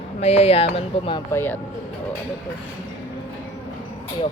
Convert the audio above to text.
Mayayaman pumapayat. O, ano to? Ayoko.